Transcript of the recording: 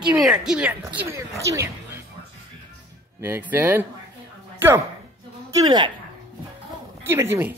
Give me that, give me that, give me that, give me that. Nixon, go. Give me that. Give it to me.